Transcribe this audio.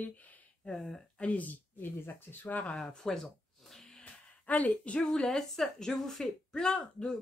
Allez-y, et des accessoires à foison. Allez, je vous laisse, je vous fais plein de